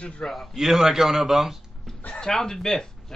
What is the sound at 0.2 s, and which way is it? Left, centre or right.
Speech, centre.